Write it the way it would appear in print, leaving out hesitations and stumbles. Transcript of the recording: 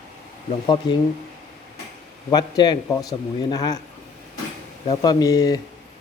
หลวงพ่อพิงค์ วัดแจ้งเกาะสมุยนะฮะ แล้วก็มี